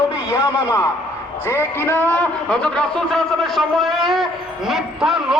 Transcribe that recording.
নবী ইয়ামামা, যে কিনা হযরত রাসূল সাল্লাল্লাহু আলাইহি ওয়াসাল্লামের সময়ে মিথ্যা।